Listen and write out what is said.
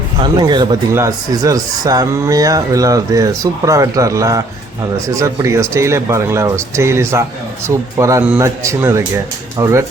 அண்ணன் கையில் பார்த்தீங்களா சிசர் செம்மையாக விளையாடுது, சூப்பராக வெட்டுறாருல. அந்த சிசர் பிடிக்கிற ஸ்டைலே பாருங்களேன், ஒரு ஸ்டைலிஷாக சூப்பராக நச்சுன்னு இருக்குது. அவர்.